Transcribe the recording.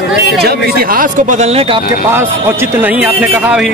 जब इतिहास को बदलने का आपके पास औचित्य नहीं, आपने कहा अभी।